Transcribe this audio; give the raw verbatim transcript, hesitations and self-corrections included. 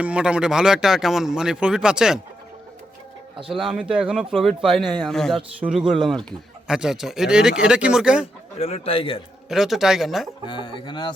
মোটামুটি ভালো একটা কেমন মানে প্রফিট পাচ্ছেন? আসলে আমি তো এখনো প্রফিট পাই নাই, আমি জাস্ট শুরু করলাম আর কি। আচ্ছা আচ্ছা, এটা এটা এটা কি মুরগি? এটা হলো টাইগার। এটা হচ্ছে টাইগার না? হ্যাঁ, এখানে।